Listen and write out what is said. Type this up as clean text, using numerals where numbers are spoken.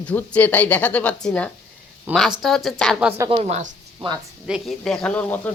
ধুচ্ছে তাই দেখাতে পাচ্ছি না। মাছটা হচ্ছে 4-5 রকমের মাছ দেখি দেখানোর মতন।